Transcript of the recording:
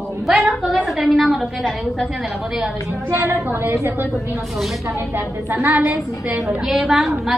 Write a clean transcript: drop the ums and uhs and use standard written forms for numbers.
Bueno, con eso terminamos lo que es la degustación de la bodega Doña Chela. Como les decía, todos estos vinos son netamente artesanales. Si ustedes los llevan,